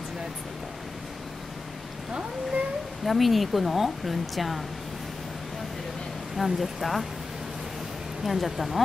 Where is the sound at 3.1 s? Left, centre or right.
Centre.